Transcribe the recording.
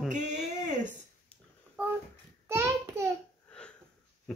¿Qué es? Un tete.